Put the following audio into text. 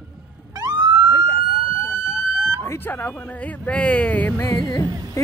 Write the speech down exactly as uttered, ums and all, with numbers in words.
Oh, he got some. Oh, he trying to open up his bag, nigga. He